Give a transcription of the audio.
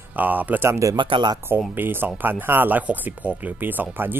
ประจำเดือนมกราคมปี 2566 หรือปี